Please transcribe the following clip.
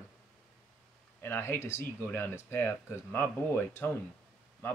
And I hate to see you go down this path because my boy, Tony, my